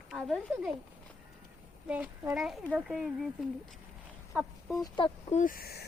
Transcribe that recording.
അതൊരു സുഖായി. ദേ ഇവിടെ ഇതൊക്കെ എഴുതിയിട്ടുണ്ട്, അപ്പൂസ് തക്കൂസ്.